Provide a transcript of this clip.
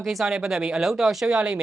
ကိစ္စနဲ့ပတ်သက်ပြီးအလုပ်တော့ရှုပ်ရလိမ့်မယ်။